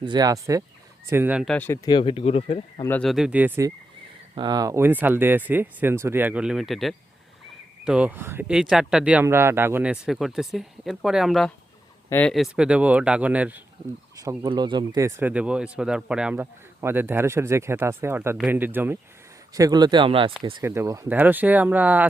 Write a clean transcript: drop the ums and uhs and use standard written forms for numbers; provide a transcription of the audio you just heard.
যে আছে সিনজেন্টা, সে থিওভিট গ্রুপের আমরা যদিও দিয়েছি, উইনসাল দিয়েছি সেঞ্চুরি অ্যাগ্রো লিমিটেডের। তো এই চারটা দিয়ে আমরা ড্রাগনে স্প্রে করতেছি। এরপরে আমরা স্প্রে দেবো ড্রাগনের সবগুলো জমিতে স্প্রে দেবো। স্প্রে দেওয়ার পরে আমরা আমাদের ঢ্যাঁড়সের যে ক্ষেত আছে, অর্থাৎ ভেন্ডির জমি, সেগুলোতে আমরা আজকে স্প্রে দেবো। ঢ্যাঁড়সে আমরা